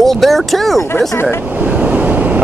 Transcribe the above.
Cold there too, isn't it?